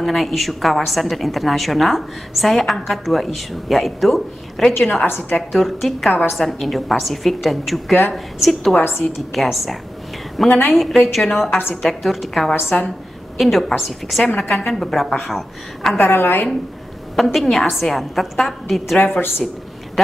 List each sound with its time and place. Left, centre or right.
0.0 s a woman's voice: centre
8.7 s a woman's voice: left
9.3 s a woman's voice: centre
16.0 s a woman's voice: left
17.1 s a woman's voice: centre
19.1 s a woman's voice: left